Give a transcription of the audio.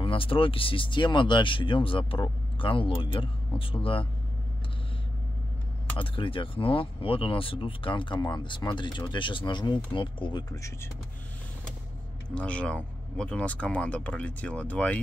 В настройки система. Дальше идем за CAN-логгер. Вот сюда. Открыть окно. Вот у нас идут скан команды. Смотрите, вот я сейчас нажму кнопку выключить. Нажал. Вот у нас команда пролетела. 2И.